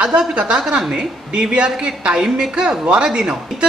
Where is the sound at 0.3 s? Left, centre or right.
Right.